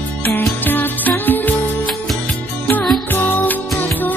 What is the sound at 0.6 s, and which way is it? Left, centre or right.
Music, left.